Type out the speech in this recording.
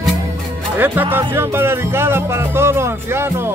Esta canción va dedicada para todos los ancianos.